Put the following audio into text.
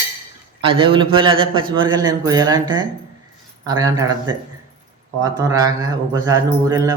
అదే ఉల్లిపాయలు అదే పచ్చిమిరకాయలు నేను కొయ్యాలంటే అరగంట అడద్ది. కోతం రాక ఒక్కోసారి నువ్వు ఊరు వెళ్ళినప్పుడు.